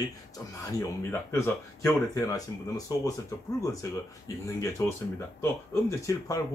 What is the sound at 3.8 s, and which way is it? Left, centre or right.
Speech, centre.